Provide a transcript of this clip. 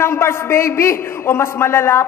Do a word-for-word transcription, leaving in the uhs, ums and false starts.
Ng bars, baby, o mas malala.